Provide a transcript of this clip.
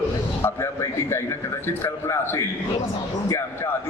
आपल्यापैकी काहींना कदाचित कल्पना असेल की आमच्या.